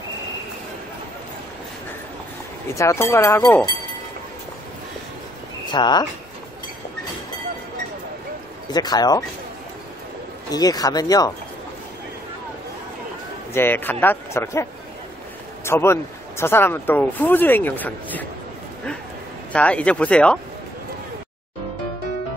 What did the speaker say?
이 차가 통과를 하고, 자, 이제 가요. 이게 가면요, 이제 간다? 저렇게? 저 사람은 또 후주행 영상. 자, 이제 보세요.